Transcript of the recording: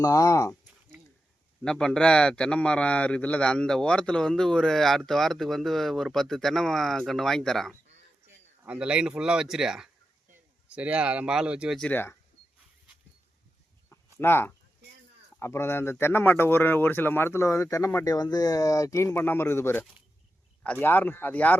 என்ன பண்ணுற, தென்னை மரம் இருக்குதுல்ல, அந்த ஓரத்தில் வந்து ஒரு அடுத்த வாரத்துக்கு வந்து ஒரு 10 தென்னை கன்று வாங்கி தரேன். அந்த லைன் ஃபுல்லாக வச்சிரு, சரியா? நம்ம ஆள் வச்சு வச்சிரு. என்ன அப்புறம் அந்த தென்னை மட்டை ஒரு சில மரத்தில் வந்து தென்னை மட்டையை வந்து க்ளீன் பண்ணாமல் இருக்குது பாரு. அது யார்?